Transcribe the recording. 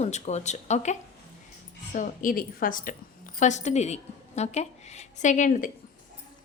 ఉంచుకోవచ్చు. Okay, so ఇది ఫస్ట్ది ఇది. ఓకే, సెకండ్ది.